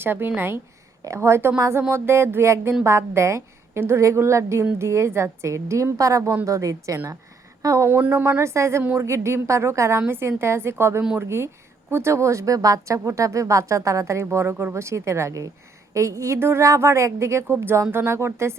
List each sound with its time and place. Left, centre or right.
0.0 s a woman's voice: right
1.0 s a woman's voice: right
1.9 s a woman's voice: right
7.9 s speech: right
8.1 s a woman's voice: right